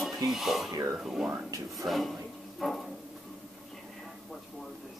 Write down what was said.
People here who aren't too friendly. Can't have much more of this.